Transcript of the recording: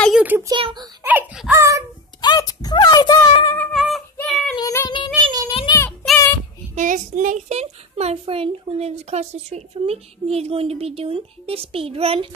My YouTube channel. It's crazy! And it's Nathan, my friend who lives across the street from me, and he's going to be doing the speed run.